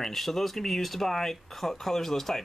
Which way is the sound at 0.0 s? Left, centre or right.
Centre.